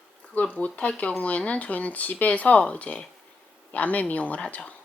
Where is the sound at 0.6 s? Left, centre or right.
Left.